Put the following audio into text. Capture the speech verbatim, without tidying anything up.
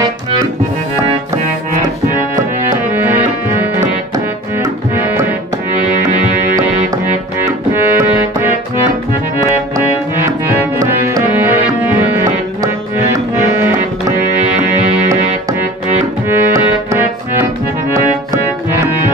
(no speech)